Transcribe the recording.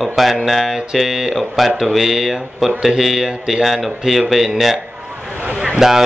ឧបណ្ណាជេឧបតវាពុទ្ធិតិអនុភាវេនៈ ដោយ។